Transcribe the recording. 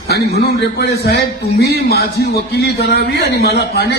आणि म्हणून रेपाळे साहेब, तुम्ही माझी वकिली करावी आणि मला पाण्या.